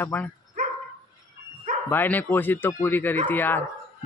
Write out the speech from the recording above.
अपन भाई ने कोशिश तो पूरी करी थी यार।